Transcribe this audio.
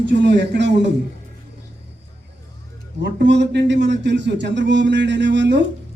ప్రపంచంలో ఎక్కడా ఉండదు. మొట్టమొదటి నుండి మనకు తెలుసు, చంద్రబాబు నాయుడు అనేవాళ్ళు.